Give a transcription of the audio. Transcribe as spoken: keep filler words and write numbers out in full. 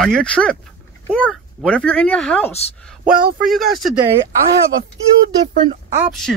On your trip, or what if you're in your house? Well, for you guys today, I have a few different options.